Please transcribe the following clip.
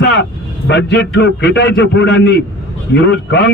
Budget లో కేటాయించకపోవడాన్ని ఈరోజు కాంగ్రెస్.